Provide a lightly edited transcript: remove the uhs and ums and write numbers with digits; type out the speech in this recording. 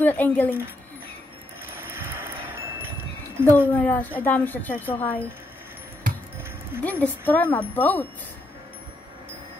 Good at angling. No, oh my gosh, I damaged the church so high. Didn't destroy my boat.